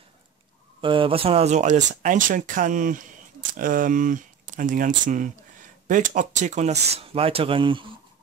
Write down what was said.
Was man da so alles einstellen kann, an den ganzen Bildoptik und das Weiteren.